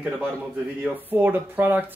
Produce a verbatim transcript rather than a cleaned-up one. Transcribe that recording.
At the bottom of the video for the product.